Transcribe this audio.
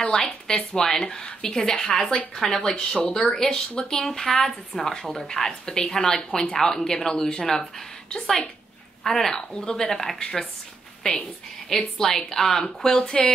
I liked this one because it has like kind of like shoulder-ish looking pads. It's not shoulder pads, but they kind of like point out and give an illusion of just like, I don't know, a little bit of extra things. It's like quilted.